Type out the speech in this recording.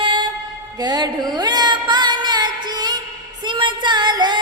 गढूळ पाण्याची सीमा चाल.